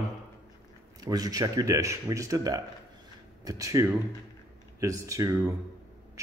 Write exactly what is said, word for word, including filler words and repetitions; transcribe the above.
Was to check your dish. We just did that. The two is to